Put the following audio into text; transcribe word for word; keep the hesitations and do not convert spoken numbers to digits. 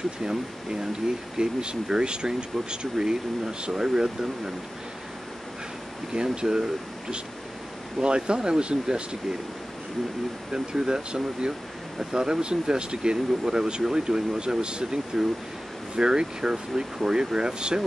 With him, and he gave me some very strange books to read, and uh, so I read them and began to just, well, I thought I was investigating. You, you've been through that, some of you? I thought I was investigating, but what I was really doing was I was sitting through very carefully choreographed sales.